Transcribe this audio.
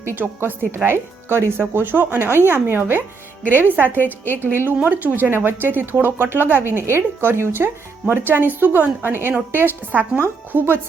ચોક્કસથી ટ્રાય કરી શકો છો. અને અહીંયા મેં હવે ગ્રેવી સાથે જ એક લીલું મરચું, જેને વચ્ચેથી થોડો કટ લગાવીને એડ કર્યું છે. મરચાંની સુગંધ અને એનો ટેસ્ટ શાકમાં ખૂબ જ.